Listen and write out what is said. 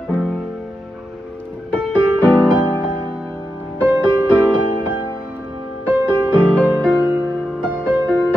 (no speech)